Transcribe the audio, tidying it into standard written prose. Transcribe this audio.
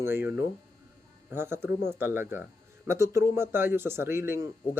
Ngayon, no? Nakakatrauma talaga. Natutrauma tayo sa sariling ugali.